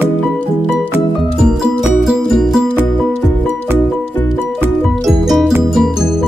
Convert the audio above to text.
(no speech)